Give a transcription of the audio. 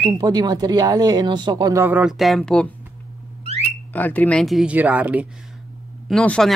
Un po' di materiale e non so quando avrò il tempo altrimenti di girarli. Non so neanche.